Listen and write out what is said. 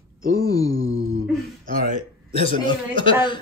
Ooh. All right. That's enough. Anyways,